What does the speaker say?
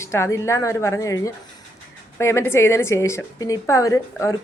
ഇഷ്ടം. അതില്ലാന്ന് അവർ പറഞ്ഞു കഴിഞ്ഞ് പേയ്മെൻറ്റ് ചെയ്തതിന് ശേഷം പിന്നെ ഇപ്പോൾ അവർ.